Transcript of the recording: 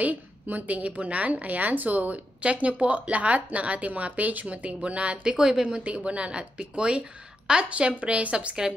Munting Ibunan. Ayan. So, check nyo po lahat ng ating mga page, Munting Ibunan, Pikoy by Munting Ibunan at Pikoy. At syempre, subscribe.